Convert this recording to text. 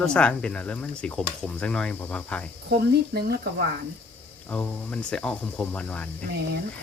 รสชาติมันเป็นอะไร มันสิขมๆ สักหน่อยบ่ผักพาย ขมนิดนึงแล้วก็หวาน โอ้ มันสิออกขมๆ หวานๆ เด้ แม่น